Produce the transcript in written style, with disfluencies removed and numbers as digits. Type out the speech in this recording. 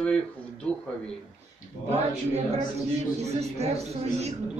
В духові. Бачу я братів і сестер своїх.